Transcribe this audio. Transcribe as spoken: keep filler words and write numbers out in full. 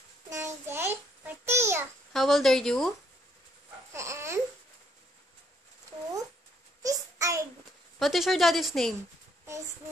Nigel Portillo. How old are you? I am two years old. What is your daddy's name? His